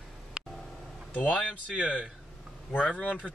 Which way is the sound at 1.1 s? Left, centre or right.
Left.